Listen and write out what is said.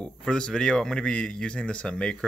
For this video, I'm going to be using this Maykker